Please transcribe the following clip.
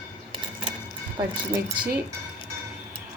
పచ్చిమిర్చి.